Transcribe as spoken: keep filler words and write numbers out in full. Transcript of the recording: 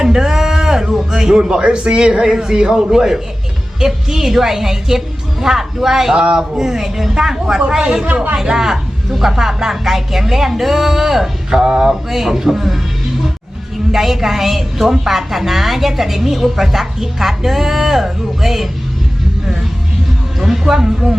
เด้อลูกเอ้ย นู่นบอก FC ให้ FC เข้าด้วย FC ด้วยให้เชฟชาติด้วย ครับผม เออให้เดินทางปลอดภัยโชคให้ลาภสุขภาพร่างกายแข็งแรงเด้อ ครับ เอ้ย ขอบคุณครับ อืมสิ่งใดก็ให้สมปรารถนาอย่าจะได้มีอุปสรรคติดขัดเด้อลูกเอ้ยอืมสมความมุ่ง